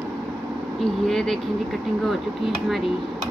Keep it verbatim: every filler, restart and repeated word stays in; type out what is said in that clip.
ये देखें जी, कटिंग हो चुकी है हमारी।